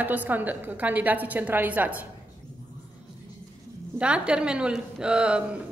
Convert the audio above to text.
Toți candidații centralizați. Da? Termenul